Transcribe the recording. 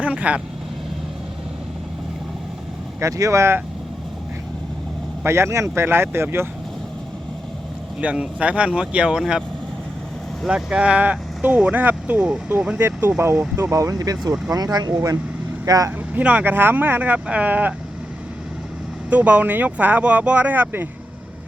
ท่านขาด ก็ถือว่า ประหยัดเงินไปหลายเติบอยู่ เรื่องสายพานหัวเกี่ยวนะครับ แล้วก็ตู้นะครับ ตู้มันเจ็ดตู้เบาตู้เบามันจะเป็นสูตรของทางอูเพิ่นก็พี่น้องก็ถามมานะครับ ตู้เบานี่ยกฝาบ่นะครับนี่